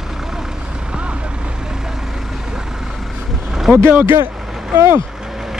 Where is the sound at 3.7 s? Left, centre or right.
Right.